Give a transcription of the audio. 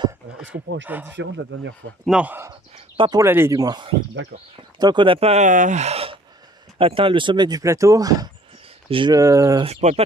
Est-ce qu'on prend un chemin différent de la dernière fois? Non, pas pour l'aller du moins. D'accord. Tant qu'on n'a pas atteint le sommet du plateau, je ne pourrais pas.